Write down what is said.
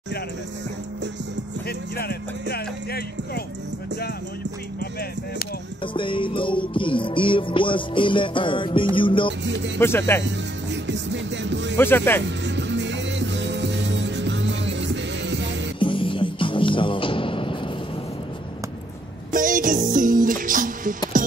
Get out of that thing. Hit it. Get out of that thing. Get out of that. There you go. Good job on your feet. My bad. Bad ball. Stay low key. If what's in the air, then you know. Push that thing. Push that thing. Make it see the truth.